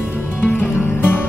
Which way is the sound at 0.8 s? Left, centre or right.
Left.